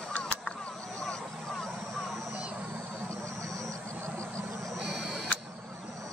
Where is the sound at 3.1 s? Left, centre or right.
Right.